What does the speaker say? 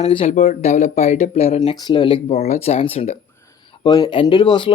ചിലപ്പോൾ ഡെവലപ്പായിട്ട് player next ലെവലിലേക്ക് പോകാനുള്ള ചാൻസ് ഉണ്ട്. അപ്പോൾ എന്റെ ഒരു പേഴ്സണൽ